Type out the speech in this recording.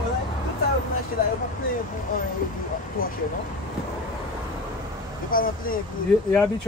Tout sa yo vin achte la, yo pa plenyen pou anyen, yo di twò chè, non. Yo pa nan plenyen pou Yo abitye.